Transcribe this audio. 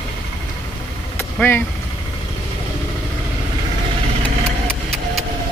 Where?